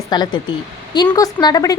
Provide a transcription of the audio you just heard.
സ്ഥലത്തെത്തി. ഇൻക്വസ്റ്റ് നടപടികൾ.